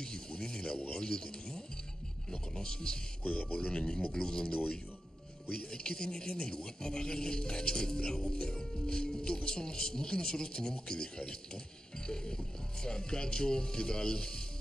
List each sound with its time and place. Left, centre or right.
0.0 s a sound: centre
0.8 s a man's voice: centre
3.3 s speech: left
3.5 s a man's voice: left